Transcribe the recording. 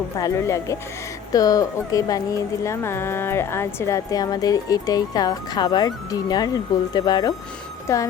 ভালো লাগে, তো ওকে বানিয়ে দিলাম। আর আজ রাতে আমাদের এটাই খাবার, ডিনার বলতে পারো। তো আমি।